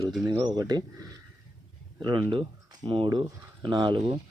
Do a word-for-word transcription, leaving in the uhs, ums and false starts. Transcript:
జరుగుతుంది. ఒకటి, రెండు, మూడు, నాలుగు.